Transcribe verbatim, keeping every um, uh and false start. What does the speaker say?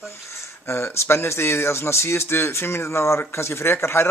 Uh, spennustigið á svona síðustu fimm mínúturnar var kannski frekar hærra.